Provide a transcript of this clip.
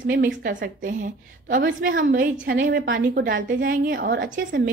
इसमें मिक्स कर सकते हैं। तो अब इसमें हम वही छने हुए पानी को डालते जाएंगे और अच्छे से मिक्स।